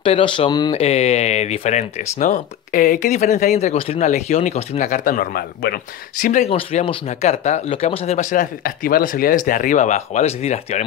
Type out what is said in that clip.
Pero son diferentes, ¿no? ¿Qué diferencia hay entre construir una legión y construir una carta normal? Bueno, siempre que construyamos una carta, lo que vamos a hacer va a ser activar las habilidades de arriba abajo, ¿vale? Es decir, activaremos